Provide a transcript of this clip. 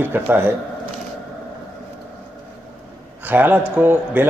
करता है। ख़यालात को बेला।